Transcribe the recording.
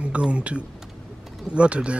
I'm going to Rotterdam.